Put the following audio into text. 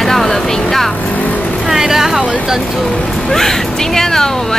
来到我的频道。嗨，大家好，我是珍珠。今天呢，我们